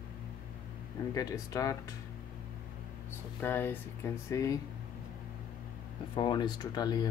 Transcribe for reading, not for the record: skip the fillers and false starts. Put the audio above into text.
And get start. So guys, you can see the phone is totally